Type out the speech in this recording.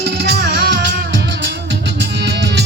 না।